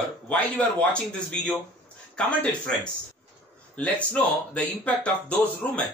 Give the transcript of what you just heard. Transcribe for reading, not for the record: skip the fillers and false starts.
While you are watching this video, comment it, friends. Let's know the impact of those rumors.